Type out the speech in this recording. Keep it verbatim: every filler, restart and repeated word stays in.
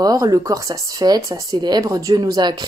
Le corps, ça se fête, ça célèbre, Dieu nous a créé.